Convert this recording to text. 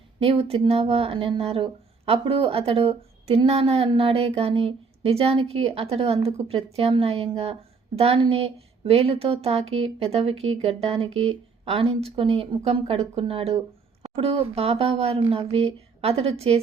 నీవు తిన్నావా అని అన్నారు. అప్పుడు అతడు తిన్నానన్నాడే గాని నిజానికి అతడు అందుకు ప్రత్యామ్నాయంగా దానిని వేలుతో తాకి పెదవికి గడ్డానికి ఆనించుకొని ముఖం కడుక్కున్నాడు. అప్పుడు బాబావారు నవ్వి అతడు చేసిన.